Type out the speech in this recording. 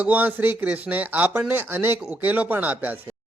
ભગવાન શ્રી કૃષ્ણે આપણને અનેક ઉકેલો પણ આપ્યા છે.